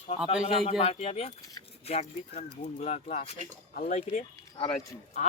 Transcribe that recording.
Apple খেয়েছে। বাড়িতে যাবি, দেখবি কিরম বোনগুলা গুলা আসে। আল্লাহ কি রে। 2.5।